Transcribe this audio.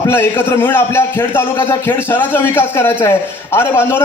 आपल्या एकत्र मिळून आपल्या खेड तालुक्याचा, खेड शहराचा विकास करायचा आहे. अरे बांधवांनो.